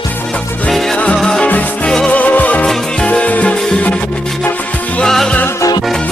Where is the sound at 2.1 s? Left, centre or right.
Left.